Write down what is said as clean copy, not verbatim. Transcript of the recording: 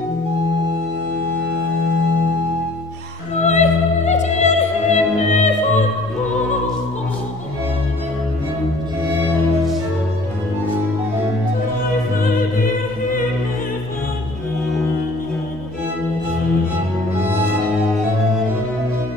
Träufelt ihr Himmel von oben. Träufelt ihr Himmel von oben.